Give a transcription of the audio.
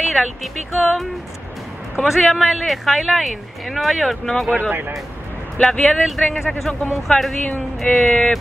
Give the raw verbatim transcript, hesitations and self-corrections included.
Ir al típico, ¿cómo se llama el High Line en Nueva York? No me acuerdo. Las vías del tren esas que son como un jardín eh,